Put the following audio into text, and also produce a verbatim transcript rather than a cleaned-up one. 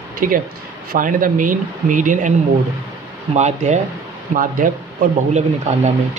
ठीक है। Find the mean, median and mode, माध्य, माध्यक और बहुलक निकालना हमें।